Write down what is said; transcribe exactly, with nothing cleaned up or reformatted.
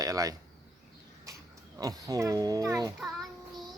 อะไร โอ้โห ตอนนี้